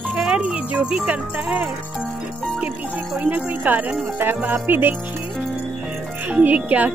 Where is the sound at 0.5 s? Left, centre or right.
Right.